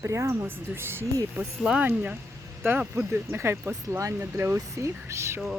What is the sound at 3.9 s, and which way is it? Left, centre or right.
Speech, right.